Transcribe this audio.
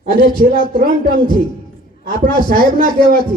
અને છેલ્લા 3 ટર્મથી આપણા સાહેબના કહેવાથી.